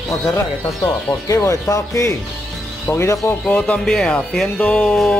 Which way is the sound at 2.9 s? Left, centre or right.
Left.